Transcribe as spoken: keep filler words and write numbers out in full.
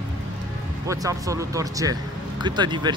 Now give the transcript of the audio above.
Poți absolut orice. Câtă diversitate.